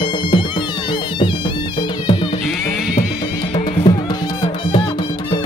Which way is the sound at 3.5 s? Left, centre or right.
Centre.